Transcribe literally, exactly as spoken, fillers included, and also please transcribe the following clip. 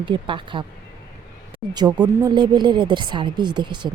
পাখা। জঘন্য লেভেলের এদের সার্ভিস দেখেছেন।